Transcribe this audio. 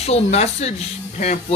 Message pamphlet.